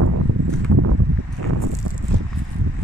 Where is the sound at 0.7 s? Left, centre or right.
Right.